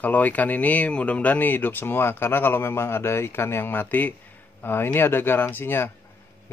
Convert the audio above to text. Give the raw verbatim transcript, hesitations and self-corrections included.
Kalau ikan ini mudah-mudahan nih hidup semua, karena kalau memang ada ikan yang mati, uh, ini ada garansinya.